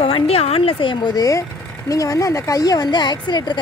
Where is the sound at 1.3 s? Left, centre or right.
Left.